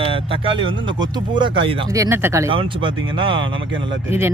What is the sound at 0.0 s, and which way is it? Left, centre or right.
Speech, centre.